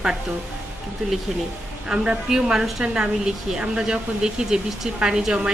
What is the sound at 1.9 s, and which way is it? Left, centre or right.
Speech, centre.